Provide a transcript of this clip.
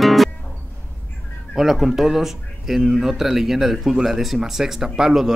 Hola con todos, en otra leyenda del fútbol, la 16ª, Pablo.